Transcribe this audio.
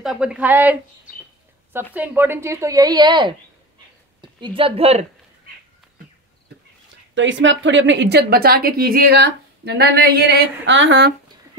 तो आपको दिखाया है, सबसे इंपॉर्टेंट चीज तो यही है, इज्जत घर। तो इसमें आप थोड़ी अपनी इज्जत बचा के कीजिएगा। ना ना ये नहीं, हाँ हाँ।